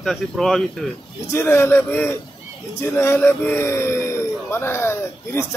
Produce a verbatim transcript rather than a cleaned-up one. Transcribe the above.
ଚାଷୀ ପ୍ରଭାବିତ ହେବେ? କିଛି ନାଇଁ ହେଲେ ବି କିଛି ନାଇଁ ହେଲେ ବି ମାନେ ତିରିଶ।